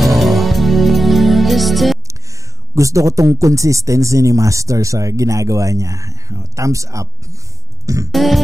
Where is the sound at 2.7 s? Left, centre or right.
Right.